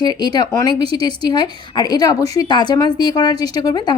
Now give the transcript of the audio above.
এটা অনেক বেশি টেস্টি হয়। আর এটা অবশ্যই তাজা মাছ দিয়ে করার চেষ্টা করবেন।